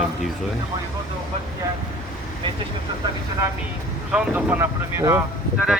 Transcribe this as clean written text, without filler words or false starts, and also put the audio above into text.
Bliżej. Wojewody obecnie. My jesteśmy przedstawicielami rządu pana premiera w terenie.